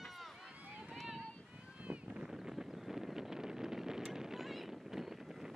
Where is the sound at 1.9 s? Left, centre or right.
Right.